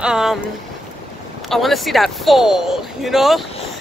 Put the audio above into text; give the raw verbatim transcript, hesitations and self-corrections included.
Um, I wanna see that fall, you know?